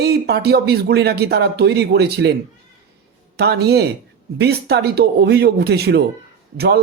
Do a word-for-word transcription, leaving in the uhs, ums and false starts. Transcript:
এই পার্টি অফিসগুলি নাকি তারা তৈরি করেছিলেন, তা নিয়ে বিস্তারিত অভিযোগ উঠেছিল। জল।